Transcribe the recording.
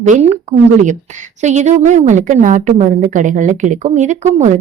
வெண்குங்குளியம். So இதுவுமே உங்களுக்கு நாட்டு மருந்து கடைகளில் கிடைக்கும். இதுக்கும் ஒரு